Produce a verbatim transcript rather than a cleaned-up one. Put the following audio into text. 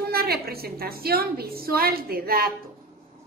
Una representación visual de datos.